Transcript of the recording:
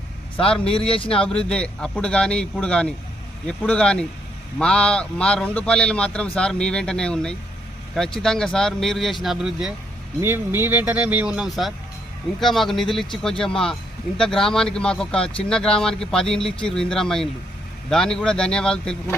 Sir, మీరు చేసిన అభివృద్ధి అప్పుడు కానీ ఇప్పుడు కానీ ఎప్పుడు కానీ మా రెండు పల్లెలు మాత్రం సార్ మీ వెంటనే ఉన్నాయి. ఖచ్చితంగా సార్ మీరు చేసిన అభివృద్ధి మీ వెంటనే మేము ఉన్నాం సార్. ఇంకా మాకు నిధులు ఇచ్చి కొంచెం మా ఇంత గ్రామానికి మాకు ఒక చిన్న గ్రామానికి 10 ఇండ్లు ఇచ్చిర్రు ఇందిరమ్మ ఇండ్లు, దాన్ని కూడా ధన్యవాదాలు తెలుపుకుంటున్నాం.